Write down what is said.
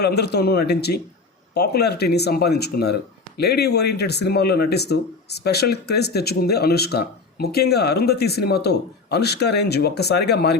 అందరితోనూ నటించి పాపులారిటీని సంపాదించుకున్నారు. లేడీ ఓరియంటెడ్ సినిమాల్లో నటిస్తూ స్పెషల్ క్రేజ్ తెచ్చుకుంది అనుష్క. ముఖ్యంగా అరుంధతి సినిమాతో అనుష్క రేంజ్ ఒక్కసారిగా మారి.